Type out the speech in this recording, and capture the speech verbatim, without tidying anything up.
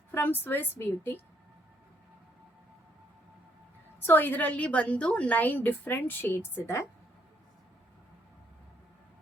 From Swiss Beauty. So ಇದರಲ್ಲಿ ಬಂದು nine different shades ಇದೆ.